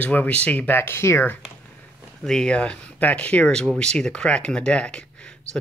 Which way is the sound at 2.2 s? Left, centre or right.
Centre.